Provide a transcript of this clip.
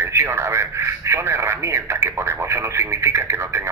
A ver, son herramientas que ponemos, eso no significa que no tengamos.